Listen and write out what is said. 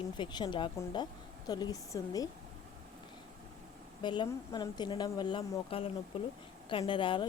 Infection రాకుండా తొలగిస్తుంది. బెల్లం మనం తినడం వల్ల మోకాళ్ళ నొప్పులు, కండరాలు.